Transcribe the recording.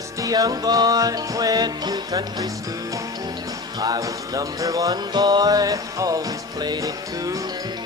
A young boy, went to country school. I was number one boy, always played it cool.